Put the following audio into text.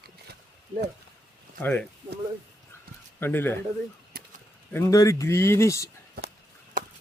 അല്ലേ? അതെ. നമ്മൾ കണ്ടില്ലേ? കണ്ടത്. എന്തൊരു ഗ്രീനിഷ്.